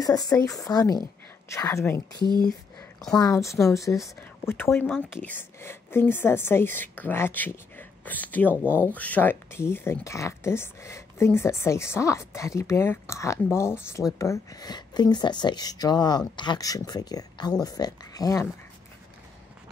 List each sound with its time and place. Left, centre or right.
0.0 s speech: centre